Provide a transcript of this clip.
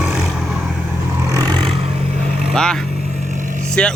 มา เสี่ย